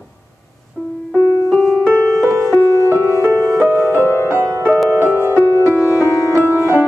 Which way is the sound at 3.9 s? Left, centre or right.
Left.